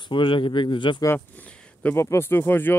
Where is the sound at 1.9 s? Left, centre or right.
Left.